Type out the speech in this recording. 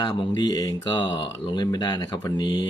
มองดี้เองก็ลงเล่นไม่ได้นะครับวันนี้